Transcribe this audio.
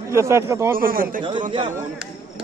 ये सेट का तो तुम्हें तुरंत।